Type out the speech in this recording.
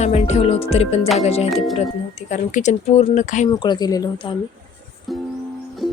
सामान ठेवलं होतं तरी पण जागा जी आहे ते पुरत नव्हती, कारण किचन पूर्ण काही मोकळं केलेलं होतं आम्ही.